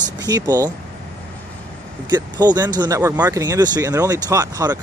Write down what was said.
People get pulled into the network marketing industry and they're only taught how to